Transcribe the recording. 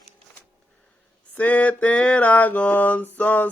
Sete Dragon.